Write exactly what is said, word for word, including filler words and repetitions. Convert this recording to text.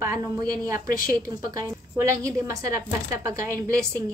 Paano mo yan i-appreciate yung pagkain. Walang hindi masarap basta pagkain, blessing.